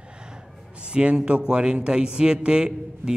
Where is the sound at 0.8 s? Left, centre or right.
Right.